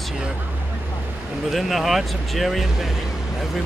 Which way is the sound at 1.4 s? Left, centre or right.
Centre.